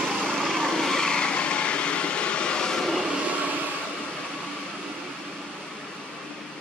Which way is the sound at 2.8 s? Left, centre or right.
Centre.